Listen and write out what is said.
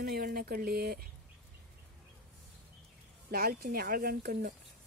ಏಳನೇ ಕಳ್ಳಿ, ಲಾಲ್ ಚಿನ್ನಿ ಆಳ್ಗಣ್ ಕಣ್ಣು.